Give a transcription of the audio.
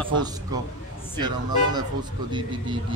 Fosco, Sì. C'era un alone fosco di.